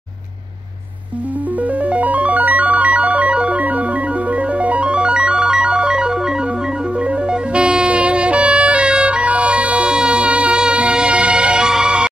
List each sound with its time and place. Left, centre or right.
1.8 s music: right; by 12.1 s centre